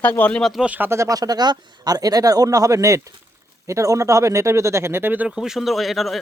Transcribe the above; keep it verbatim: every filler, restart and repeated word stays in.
থাকবে অনলি মাত্র সাত হাজার পাঁচশো টাকা। আর এটা এটার ওড়না হবে নেট, এটার ওড়নাটা হবে নেটের ভিতরে। দেখেন, নেটের ভিতরে খুবই সুন্দর। এটার।